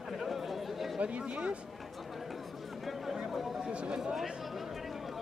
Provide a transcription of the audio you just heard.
¿Va 10-10? ¿Se suben dos?